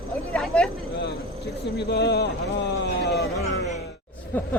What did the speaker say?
얼굴이 안 보여? 자, 찍습니다. 하나, 둘.